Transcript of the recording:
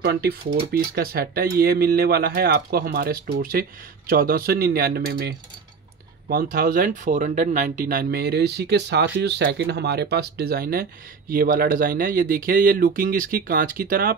24 piece का set है। ये मिलने वाला है आपको हमारे स्टोर से 1499 में, 1499 में। इसी के साथ जो सेकंड हमारे पास डिज़ाइन है, ये वाला डिज़ाइन है। ये देखिए, ये लुकिंग इसकी कांच की तरह।